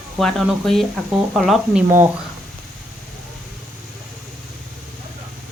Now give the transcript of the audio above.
সোৱাদ অনুসৰি আকৌ অলপ নিমখ।